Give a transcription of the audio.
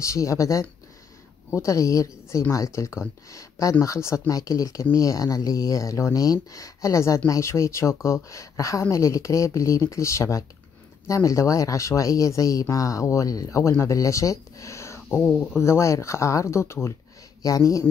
شيء ابدا، وتغيير زي ما قلت لكم. بعد ما خلصت معي كل الكمية أنا اللي لونين، هلا زاد معي شوية شوكو. رح اعمل الكريب اللي مثل الشبك. نعمل دوائر عشوائية زي ما أول ما بلشت، ودوائر عرض وطول يعني.